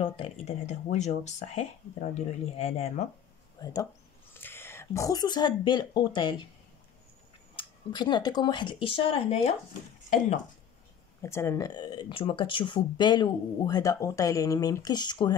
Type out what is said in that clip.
Hôtel. إذا هذا هو الجواب الصحيح، إذا غنديروا عليه علامة. وهذا بخصوص هاد bel hôtel، بغيت نعطيكم واحد الإشارة هنايا، ان مثلا نتوما كتشوفوا bel وهذا اوتيل، يعني ما يمكنش تكون.